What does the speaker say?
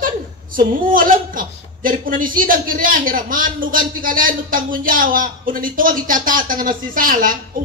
Semua lengkap. Jari punna nisidangki ri ahera', manna nuganti kalennu tanggung jawab, punna nitoaki catatanga nasisala,